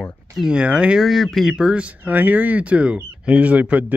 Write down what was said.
Yeah, I hear you, peepers. I hear you too. I usually put